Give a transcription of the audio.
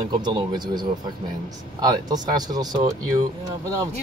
Dan komt er nog sowieso een fragment. Allee, tot straks of zo. Yo. Ja, vanavond.